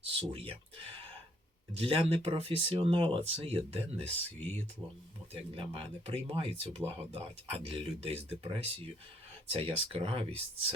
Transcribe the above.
Сур'я. Для непрофесіонала це є денне світло, от як для мене, приймаю цю благодать, а для людей з депресією ця яскравість — це